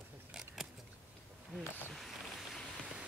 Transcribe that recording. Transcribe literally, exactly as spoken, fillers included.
Isso.